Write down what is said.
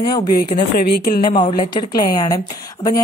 ഞാൻ ഉപയോഗിക്കുന്നത് ഫെവിക്രിലിന്റെ moulded clay ആണ്. അപ്പം ഞാൻ